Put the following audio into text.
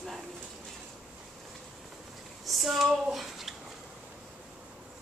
Magnification. So.